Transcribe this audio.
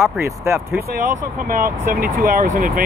Property is theft. But they also come out 72 hours in advance.